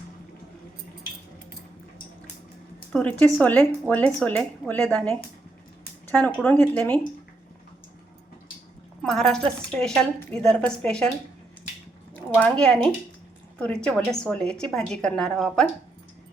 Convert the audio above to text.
तुरीचे सोले, ओले सोले, ओले दाणे छान उकडून घेतले मी. महाराष्ट्र स्पेशल, विदर्भ स्पेशल वांगे आणि तुरीचे ओले सोले याची भाजी करणार आहोत आपण.